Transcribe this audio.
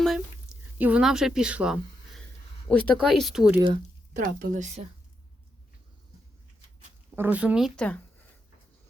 І вона вже пішла. Ось така історія трапилася. Розумієте?